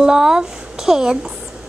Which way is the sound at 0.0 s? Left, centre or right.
Centre.